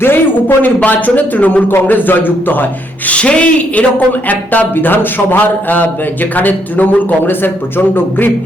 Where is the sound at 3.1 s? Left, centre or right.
Left.